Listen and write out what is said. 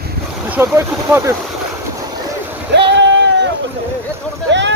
Nishotboi kupa be.